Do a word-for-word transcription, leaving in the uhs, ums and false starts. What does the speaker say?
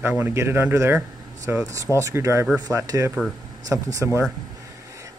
I want to get it under there. So a small screwdriver, flat tip or something similar.